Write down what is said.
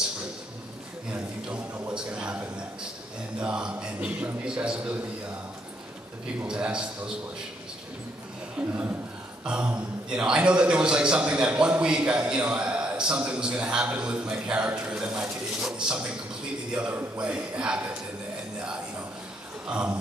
Script. You know, you don't know what's going to happen next. And you know, these guys are really the people to ask those questions to. You know, I know that there was like something that one week, something was going to happen with my character, and then like something completely the other way happened, and you know.